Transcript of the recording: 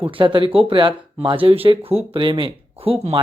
कुठल्या तरी कोपऱ्यात माझ्याविषयी खूप प्रेम आहे, खूप.